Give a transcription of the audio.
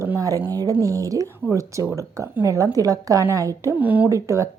നാരങ്ങയുടെ നീര് ഒഴിച്ചു കൊടുക്കാം. വെള്ളം തിളക്കാനായിട്ട് മൂടിയിട്ട്.